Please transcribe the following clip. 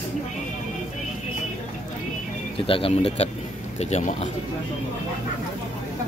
Kita akan mendekat ke jamaah.